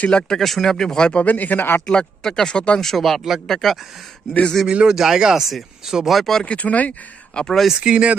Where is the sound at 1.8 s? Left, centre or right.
Centre.